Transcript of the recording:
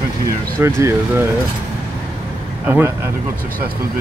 20 years. 20 years, yeah. And I had a good successful